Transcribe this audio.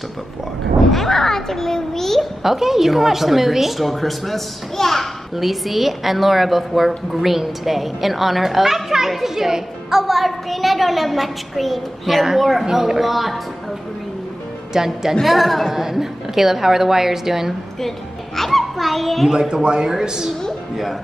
Of the vlog. I want to watch a movie. Okay, you can watch the movie. Grinch Stole Christmas? Yeah. Lisi and Laura both wore green today in honor of I tried to do a lot of green. I don't have much green. Yeah, I wore a lot of green. Dun, dun, dun. Caleb, how are the wires doing? Good. I like wires. You like the wires? Mm-hmm. Yeah.